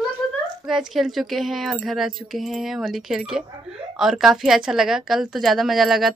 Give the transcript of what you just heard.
Guys खेल चुके हैं और घर आ चुके हैं होली खेल के, और काफ़ी अच्छा लगा। कल तो ज़्यादा मज़ा लगा।